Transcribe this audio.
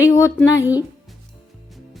होत नाही.